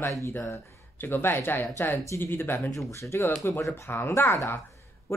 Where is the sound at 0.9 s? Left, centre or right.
Left.